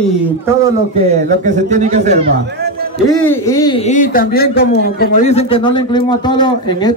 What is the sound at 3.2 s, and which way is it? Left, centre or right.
A man's voice, centre.